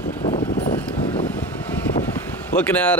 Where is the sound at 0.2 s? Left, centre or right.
Centre.